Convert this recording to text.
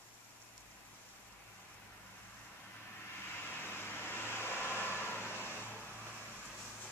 (no speech)